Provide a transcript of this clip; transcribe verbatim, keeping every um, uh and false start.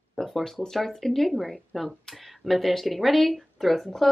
before school starts in January. So I'm gonna finish getting ready, throw some clothes.